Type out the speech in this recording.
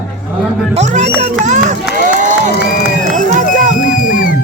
అలాంటి.